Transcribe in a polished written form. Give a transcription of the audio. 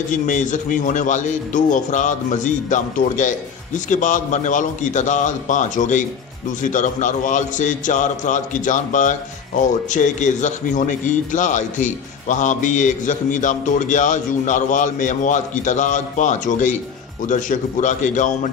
जिनमें जख्मी होने वाले 2 अफराद मजीद दम तोड़ गए, जिसके बाद मरने वालों की तादाद 5 हो गई। दूसरी तरफ नारोवाल से 4 अफराद की जान बहक और 6 के जख्मी होने की इतला आई थी। वहां भी एक जख्मी दम तोड़ गया। यूं नारोवाल में अमवात की तादाद 5 हो गई। उधर शेखपुरा के गांव।